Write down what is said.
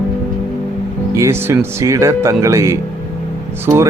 இயேசுவின் சீடர் தங்களை சூறை